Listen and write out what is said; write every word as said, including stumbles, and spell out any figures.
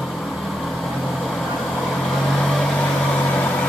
(no speech)